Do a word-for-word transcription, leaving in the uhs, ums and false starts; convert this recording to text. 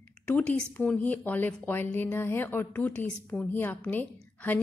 Two teaspoon ही olive oil लेना है और टू टीस्पून ही आपने हनी।